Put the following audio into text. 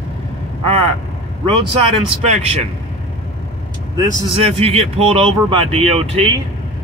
Alright, roadside inspection. This is if you get pulled over by DOT.